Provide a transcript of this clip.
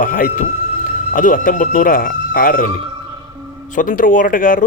ಆಯಿತು. ಅದು 1906ರಲ್ಲಿ. ಸ್ವತಂತ್ರ ಹೋರಾಟಗಾರರು.